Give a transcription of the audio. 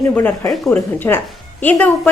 நிபுணர்கள் கூறுகின்றனர். இந்த உப்பை